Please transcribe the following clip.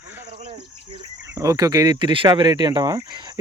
Okay okay, ఇది Trisha variety అంటావా?